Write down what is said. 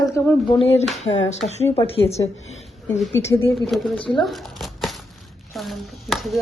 কালকে আমার বোনের শাশুড়ি পাঠিয়েছে, এই যে পিঠে দিয়ে পিঠে করেছিল, পিঠে দিয়ে।